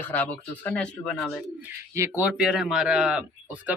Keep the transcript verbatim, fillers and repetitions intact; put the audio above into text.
ख़राब हो गया तो उसका नेस्ट भी बना हुआ है। ये एक और पेयर है हमारा, उसका।